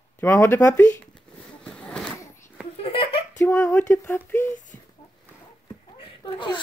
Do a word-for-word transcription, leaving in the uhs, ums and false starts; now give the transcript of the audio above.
Do you want to hold the puppy? Do you want to hold the puppies?